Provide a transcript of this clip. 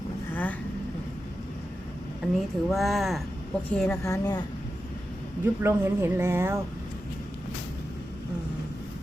นะคะ อันนี้ถือว่าโอเคนะคะเนี่ย ยุบลงเห็นแล้ว